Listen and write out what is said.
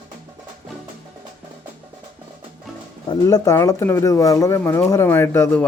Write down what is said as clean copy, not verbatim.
നല്ല താളത്തിന് അവർ വളരെ മനോഹരമായിട്ട് അത്.